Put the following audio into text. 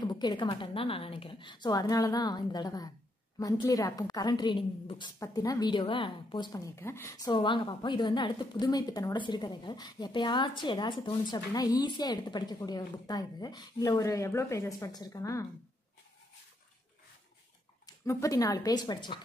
Book எடுக்க மாட்டேன்னு தான் நான் நினைக்கிறேன். ஸோ அதனால தான் இந்த தடவை மந்த்லி ரேப்பும் current reading books பற்றின வீடியோவை போஸ்ட் பண்ணியிருக்கேன். ஸோ வாங்க பார்ப்போம். இது வந்து அடுத்து புதுமை பித்தனோட சிறுகதைகள். எப்பயாச்சும் ஏதாச்சும் தோணுச்சு அப்படின்னா ஈஸியாக எடுத்து படிக்கக்கூடிய ஒரு புக் தான் இது. இதில் ஒரு எவ்வளோ பேஜஸ் படிச்சிருக்கேன்னா 34 பேஜ் படிச்சிருக்கேன்.